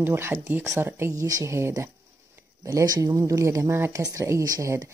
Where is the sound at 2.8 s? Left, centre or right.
Right.